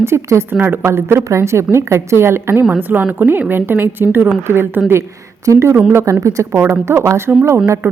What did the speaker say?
Friendship చేస్తున్నాడు. వాళ్ళిద్దరు ఫ్రెండ్షిప్ని cut చేయాలి అని మనసులో అనుకుని వెంటనే చింటూ రూమ్కి వెళ్తుంది. చింటూ రూమ్లో కనిపించకపోవడంతో వాష్రూమ్లో ఉన్నట్టు.